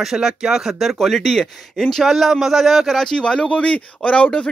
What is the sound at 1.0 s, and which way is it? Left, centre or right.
Speech, centre.